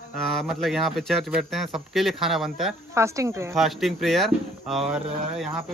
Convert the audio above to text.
मतलब यहाँ पे चर्च बैठते हैं, सबके लिए खाना बनता है, फास्टिंग प्रेयर। और यहाँ पे।